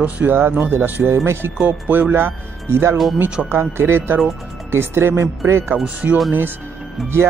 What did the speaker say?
Los ciudadanos de la Ciudad de México, Puebla, Hidalgo, Michoacán, Querétaro, que extremen precauciones, ya.